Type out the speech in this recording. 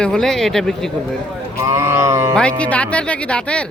হলে এটা বিক্রি করবেন। ভাই কি দাঁতের নাকি দাঁতের?